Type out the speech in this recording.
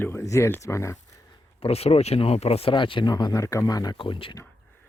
Зельцмана, просроченого, просраченого наркомана конченого.